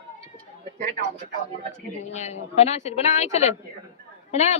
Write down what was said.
பெனா சரி, பெனா ஆய் சொல்லு. பெனா.